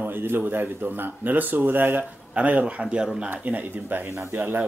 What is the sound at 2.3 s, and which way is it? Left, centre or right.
Speech, right.